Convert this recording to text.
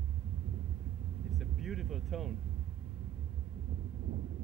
It's a beautiful tone.